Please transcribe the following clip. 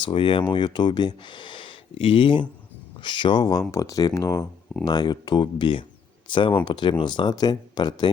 Своєму Ютубі. І що вам потрібно на Ютубі. Це вам потрібно знати перед тим,